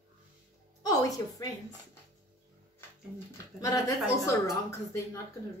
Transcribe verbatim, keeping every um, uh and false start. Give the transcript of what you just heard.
Oh, with your friends. But that's also wrong because they're not gonna.